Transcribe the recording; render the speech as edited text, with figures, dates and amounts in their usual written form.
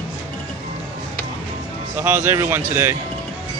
So how's everyone today?